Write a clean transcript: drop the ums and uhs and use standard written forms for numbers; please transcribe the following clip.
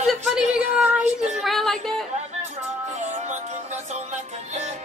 Is it funny to go how he just ran like that?